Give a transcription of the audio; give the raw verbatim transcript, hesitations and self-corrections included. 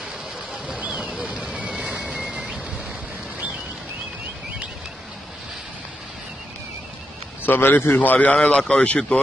Să verifici, Mariane, dacă au ieșit toți.